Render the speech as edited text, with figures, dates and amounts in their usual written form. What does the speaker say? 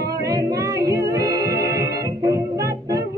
NYU. But the